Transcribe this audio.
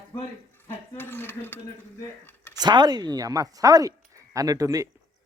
సావరి అమ్మ సావరి అన్నట్టుంది.